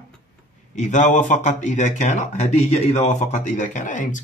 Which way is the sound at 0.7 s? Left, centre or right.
Left.